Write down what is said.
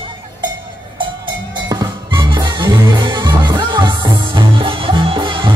Y continuamos.